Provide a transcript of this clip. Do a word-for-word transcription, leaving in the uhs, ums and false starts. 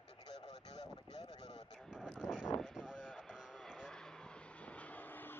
Did you guys want to do that one again or go to a new discretion anywhere through here?